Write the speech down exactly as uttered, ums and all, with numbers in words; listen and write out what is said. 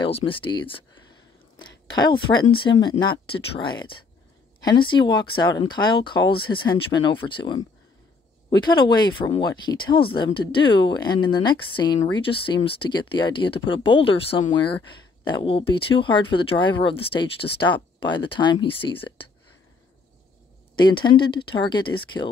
Kyle's misdeeds. Kyle threatens him not to try it. Hennessy walks out and Kyle calls his henchmen over to him. We cut away from what he tells them to do, and in the next scene, Regis seems to get the idea to put a boulder somewhere that will be too hard for the driver of the stage to stop by the time he sees it. The intended target is killed.